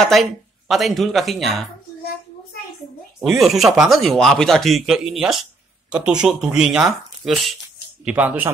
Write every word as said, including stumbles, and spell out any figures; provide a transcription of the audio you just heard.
Patahin, patahin dulu kakinya. Susah-susah itu, Be. Oh iya, susah banget ya. Wah, tadi ke ini ya, ketusuk durinya, terus dibantu sama.